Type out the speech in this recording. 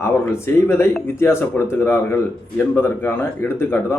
அவர்கள் செய்வதை வித்தியாசப்படுத்துகிறார்கள் என்பதற்கான எடுத்துக்காட்டு தான்.